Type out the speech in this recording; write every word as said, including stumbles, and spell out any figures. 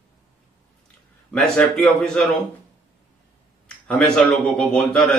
मैं safety officer हूं, हमेशा लोगों को बोलता रहता।